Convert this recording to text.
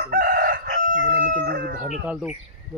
तो बोला मैं जल्दी जल्दी बाहर निकाल दो।